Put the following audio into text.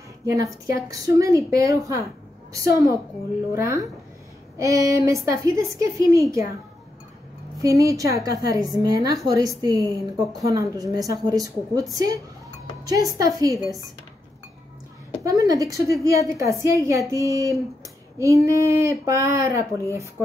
Για να φτιάξουμε υπέροχα ψωμοκούλουρα με σταφίδες και φοινίκια. Φοινίκια καθαρισμένα, χωρίς την κοκκόνα τους μέσα, χωρίς κουκούτσι, και σταφίδες. Πάμε να δείξω τη διαδικασία γιατί είναι πάρα πολύ εύκολο.